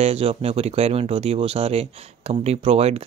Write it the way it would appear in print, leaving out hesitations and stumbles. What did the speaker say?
जो अपने को रिक्वायरमेंट होती है वो सारे कंपनी प्रोवाइड।